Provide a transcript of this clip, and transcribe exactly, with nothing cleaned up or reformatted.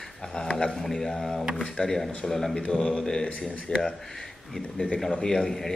A la comunidad universitaria, no solo en el ámbito de ciencia y de tecnología, de ingeniería.